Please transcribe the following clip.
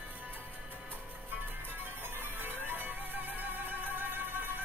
(no speech)